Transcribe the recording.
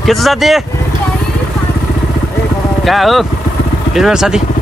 के छ साथी? कहाँ हो? के छ साथी?